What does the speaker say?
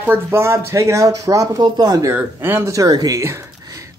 Backwards Bob taking out Tropical Thunder and the turkey.